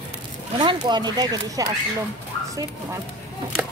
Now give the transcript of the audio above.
Ganahan ko ani day kay di siya aslom. Sweet man.